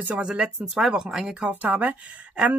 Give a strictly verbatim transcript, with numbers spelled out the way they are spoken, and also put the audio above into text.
Beziehungsweise letzten zwei Wochen eingekauft habe. Ähm,